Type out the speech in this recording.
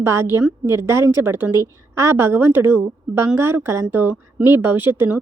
భాగ్యం నిర్ధారించబడుతుంది. ఆ భగవంతుడు బంగారు కలంతో మీ భవిష్యత్తును.